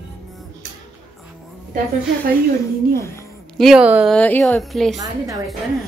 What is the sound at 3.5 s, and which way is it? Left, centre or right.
A woman's voice, centre.